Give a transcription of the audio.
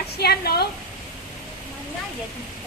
Kasihan loh. Mana ya?